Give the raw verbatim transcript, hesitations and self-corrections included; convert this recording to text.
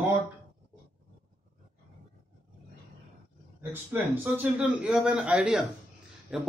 Not explained. So children, you have an idea about.